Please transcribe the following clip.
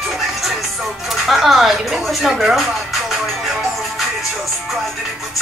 You don't push no girl.